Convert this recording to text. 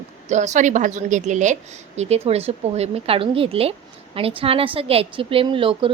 Sorry, भाजून घेतलेले आहेत. इथे थोडेसे पोहे मी काढून घेतले आणि छान असं गॅसची फ्लेम लो करून.